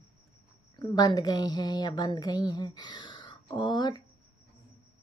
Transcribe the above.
बंध गए हैं या बंध गई हैं। और।